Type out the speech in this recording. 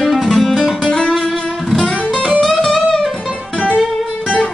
(no speech)